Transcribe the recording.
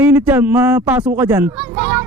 Mainit yan, mapasok ka dyan.